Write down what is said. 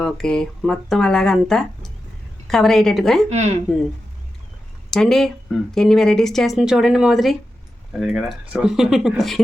Okay, మొత్తం అలాగంతా cover అయ్యేటట్టుగా. అండి ఎన్ని వెరైటీస్ చేస్తుంది చూడండి మాధురి. అదే కదా.